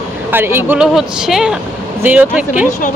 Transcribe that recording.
আর এগুলো হচ্ছে 0 থেকে।